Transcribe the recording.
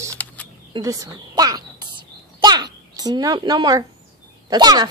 This one. That. That. No, no more. That's enough.